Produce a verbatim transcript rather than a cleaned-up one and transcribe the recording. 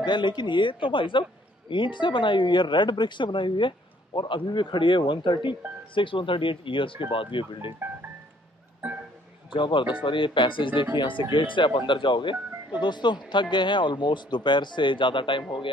हैं, लेकिन ये तो भाई साहब ईंट से बनाई हुई है, रेड ब्रिक से बनाई हुई है और अभी भी खड़ी है one thirty six one thirty eight years के बाद भी ये बिल्डिंग ज़बरदस्त। और ये पैसेज देखिए, यहाँ से गेट से आप अंदर जाओगे। तो दोस्तों थक गए हैं, ऑलमोस्ट दोपहर से ज़्यादा टाइम हो गया।